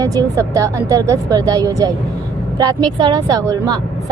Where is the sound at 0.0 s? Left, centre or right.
Centre.